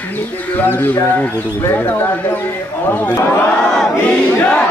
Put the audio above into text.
Video बना रहा हूँ, फोटो खिंचा रहा हूँ।